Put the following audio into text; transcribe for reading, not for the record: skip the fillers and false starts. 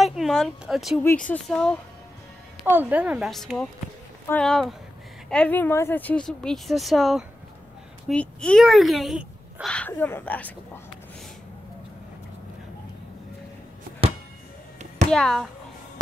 Like month or 2 weeks or so. Oh, that's not basketball. Every month or 2 weeks or so, we irrigate. I got my basketball. Yeah.